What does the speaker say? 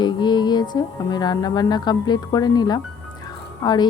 এগিয়ে গিয়েছে, আমি রান্না বান্না কমপ্লিট করে নিলাম। আর এই